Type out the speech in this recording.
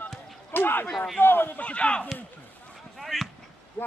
Kurwa, nie takie pierdnięcie.